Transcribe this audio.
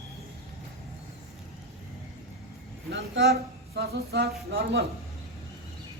नंतर श्वासोच्छ्वास नॉर्मल.